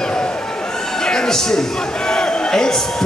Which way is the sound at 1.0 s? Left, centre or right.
Centre.